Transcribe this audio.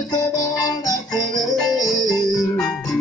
Se van a ver.